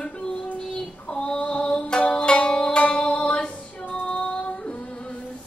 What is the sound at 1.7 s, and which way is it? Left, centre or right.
Music, left.